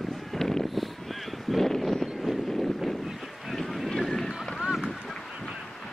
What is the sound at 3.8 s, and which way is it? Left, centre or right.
Horse, centre.